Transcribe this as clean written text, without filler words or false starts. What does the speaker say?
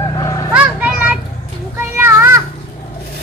Bang, kaila, kaila.